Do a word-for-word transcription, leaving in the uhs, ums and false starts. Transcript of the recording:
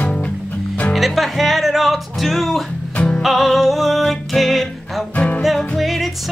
And if I had it all to do all over again, I wouldn't have waited so.